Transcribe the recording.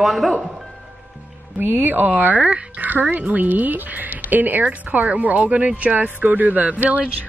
On the boat. We are currently in Eric's car and we're all gonna just go to the village.